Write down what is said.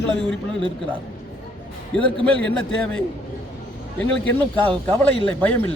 உறுப்பினர்கள் இருக்கிறார்கள். இதற்கு மேல் என்ன தேவை? எங்களுக்கு இன்னும் கவலை இல்லை, பயம் இல்லை.